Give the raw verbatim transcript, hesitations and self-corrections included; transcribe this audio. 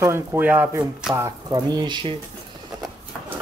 In cui apri un pacco, amici.